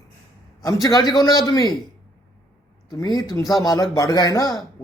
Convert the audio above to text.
आमची काळजी करू नका तुम्ही. तुम्ही तुमचा मालक बाडगा आहे ना.